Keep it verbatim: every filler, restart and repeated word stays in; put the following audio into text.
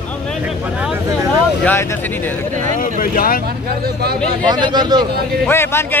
या इधर से नहीं दे सकते। बंद कर दो। ओए बंद।